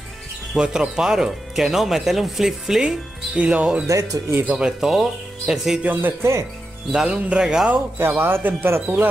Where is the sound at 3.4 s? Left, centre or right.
Right.